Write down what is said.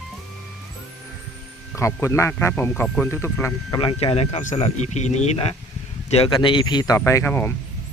ขอบคุณมากครับผมขอบคุณทุกๆกำลังใจนะครับสำหรับ EP นี้นะ เจอกันใน EP ต่อไปครับผม